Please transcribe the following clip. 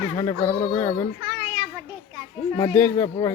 সামনে কথা বলার জন্য একজন দেশ বা প্রবাসী।